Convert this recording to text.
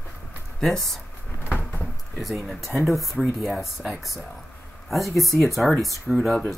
This is a Nintendo 3DS XL. As you can see, it's already screwed up. There's